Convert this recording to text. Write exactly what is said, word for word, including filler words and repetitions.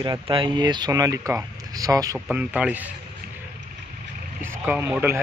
फिर आता है ये सोनालिका सात सौ पैंतालीस, इसका मॉडल है।